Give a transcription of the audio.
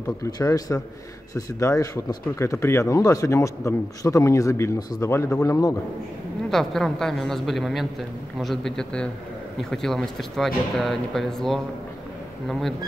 Подключаешься, соседаешь, вот насколько это приятно. Ну да, сегодня, может, там что-то мы не забили, но создавали довольно много. Ну да, в первом тайме у нас были моменты, может быть, где-то не хватило мастерства, где-то не повезло. Но мы